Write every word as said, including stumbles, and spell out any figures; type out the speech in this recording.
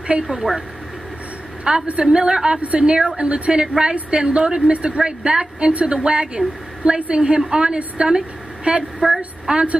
Paperwork. Officer Miller, Officer Nero, and Lieutenant Rice then loaded Mister Gray back into the wagon, placing him on his stomach, head first onto